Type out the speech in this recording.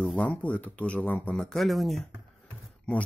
Лампу, это тоже лампа накаливания. Можно